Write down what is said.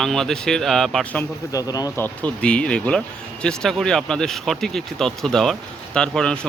বাংলাদেশের পাট সম্পর্কে যতটা আমরা তথ্য দিই রেগুলার, চেষ্টা করি আপনাদের সঠিক একটি তথ্য দেওয়ার। তারপরে অনেক সময়।